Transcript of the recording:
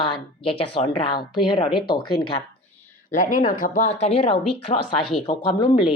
อยากจะสอนเราเพื่อให้เราได้โตขึ้นครับ และแน่นอนครับว่าการที่เราวิเคราะห์สาเหตุของความล้มเหล